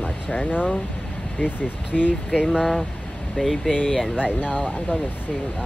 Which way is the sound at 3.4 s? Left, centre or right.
Left.